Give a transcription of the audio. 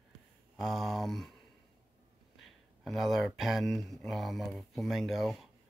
Another pen of a flamingo.